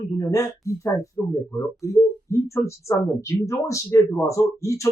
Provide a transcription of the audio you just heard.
2009년에 2차 핵실험을 했고요. 그리고 2013년 김정은 시대에 들어와서